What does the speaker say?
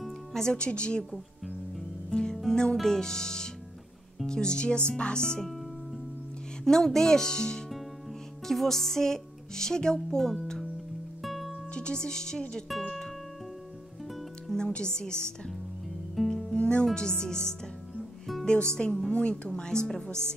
Mas eu te digo, não deixe que os dias passem. Não deixe que você chegue ao ponto de desistir de tudo. Não desista. Não desista. Deus tem muito mais para você.